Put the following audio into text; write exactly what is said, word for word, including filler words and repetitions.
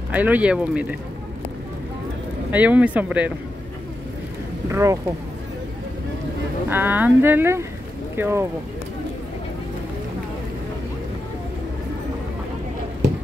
Ahí lo llevo, miren. Ahí llevo mi sombrero rojo. Ándele, qué obo.